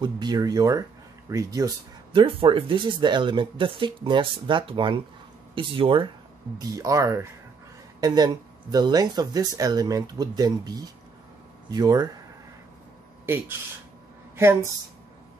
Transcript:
Would be your radius. Therefore, if this is the element, the thickness, that one, is your dr. And then the length of this element would then be your h. Hence,